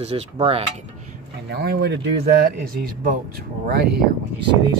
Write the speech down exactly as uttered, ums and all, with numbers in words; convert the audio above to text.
Is this bracket. And the only way to do that is these bolts right here. When you see these